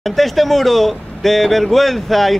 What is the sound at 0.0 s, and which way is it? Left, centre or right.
A man's voice, centre.